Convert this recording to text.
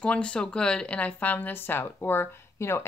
Going so good and I found this out. Or, you know,